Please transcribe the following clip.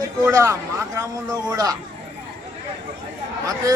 కూడా మా గ్రామంలో కూడా మత.